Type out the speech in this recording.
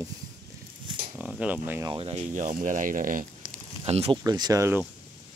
Đó, cái lùm này ngồi đây dòm ra đây là hạnh phúc đơn sơ luôn.